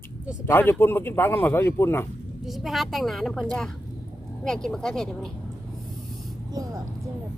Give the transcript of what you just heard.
สาวญี่ปุ่นมากินผักน้ำมาสาวญี่ปุ่นน่ะ เดี๋ยวสิไปหาแต่งหน้านำเพิ่นเด้อแม่กินมะเขือเทศเดี๋ยวนี้ กินแบบกินแบบ